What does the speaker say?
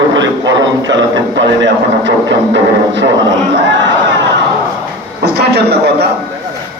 উপরে কলম চালাতে পারেনি এখনো পর্যন্ত। বলুন সুবহানাল্লাহ। বুঝতে পারছেন না কথা?